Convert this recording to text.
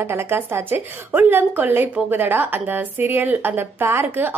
Telecast ஆச்சு. உள்ளம் கொள்ளை போகுதடா அந்த சீரியல் அந்த பேருக்கு.